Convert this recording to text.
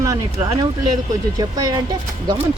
నన్ను ఇటు రానివ్వట్లేదు, కొంచెం చెప్పాయి అంటే గమని.